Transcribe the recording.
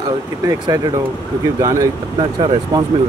कितने एक्साइटेड हो क्योंकि गाना इतना अच्छा रिस्पांस मिल रहा है।